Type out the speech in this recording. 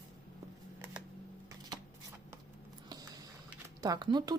Так, ну тут.